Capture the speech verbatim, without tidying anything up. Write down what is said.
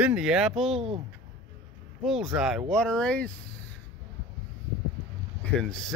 Indy Apple Bullseye Water Race.